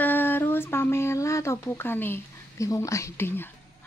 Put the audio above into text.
Terus Pamela atau bukan nih? Bingung ID-nya.